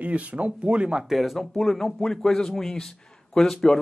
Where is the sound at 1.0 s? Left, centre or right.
Centre.